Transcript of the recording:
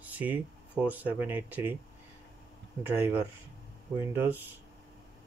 C4783 driver Windows.